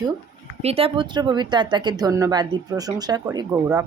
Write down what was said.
পিতা, পুত্র, পবিত্র আত্মাকে ধন্যবাদ দিই, প্রশংসা করি, গৌরব।